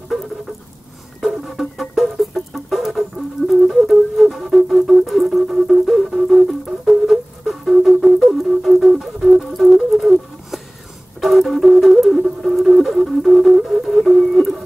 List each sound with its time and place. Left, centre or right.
1.2 s music: centre
8.0 s flute: centre
8.5 s music: centre
12.5 s flute: centre